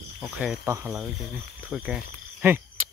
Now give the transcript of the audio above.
OK តោះឥឡូវយើងធ្វើការហេ។